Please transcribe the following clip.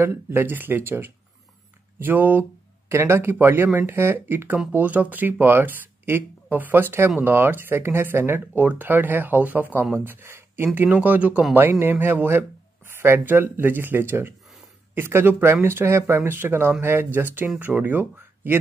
Legislature. जो Canada की parliament है, it composed of three parts. एक फर्स्ट है मोनार्च, सेकंड है सेनेट और थर्ड है हाउस ऑफ कॉमन्स। इन तीनों का जो कंबाइंड नेम है वो है फेडरल लेजिस्लेचर। इसका जो प्राइम मिनिस्टर है, प्राइम मिनिस्टर का नाम है जस्टिन ट्रूडो। ये।